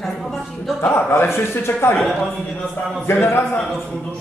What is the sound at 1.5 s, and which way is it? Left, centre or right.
Speech, left.